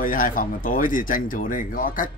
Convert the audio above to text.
Hai phòng là tối thì tranh thủ đây gõ cách.